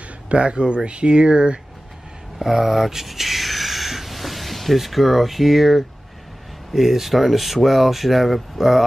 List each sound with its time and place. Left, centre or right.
0.3 s speech: right
2.3 s a sound: centre
6.7 s speech: centre